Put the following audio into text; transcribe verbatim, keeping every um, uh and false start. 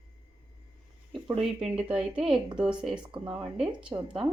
ఇప్పుడు ఈ పిండితో అయితే ఎగ్ దోశ వేసుకుందామండి, చూద్దాం.